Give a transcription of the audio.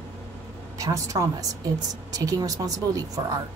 past traumas. It's taking responsibility for our